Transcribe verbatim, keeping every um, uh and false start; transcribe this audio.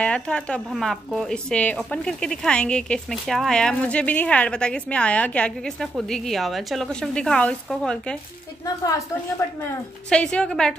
आया था तो अब हम आपको इसे ओपन करके दिखाएंगे कि इसमें क्या आया है। मुझे भी नहीं खैर पता कि इसमें आया क्या, क्योंकि इसने खुद ही किया हुआ है। चलो कशफ, दिखाओ इसको खोल के। इतना खास तो नहीं है, बट मैं सही से होके बैठो।